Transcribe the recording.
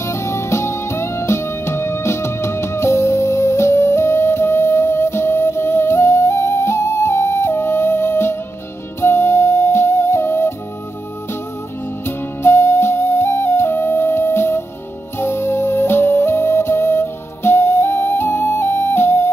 (no speech)